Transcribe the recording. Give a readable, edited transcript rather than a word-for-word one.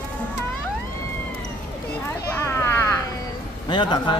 那要打开。